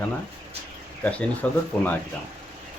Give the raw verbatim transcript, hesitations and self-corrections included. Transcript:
থানা, কাশিয়ানী সদর, কোনা গ্রাম।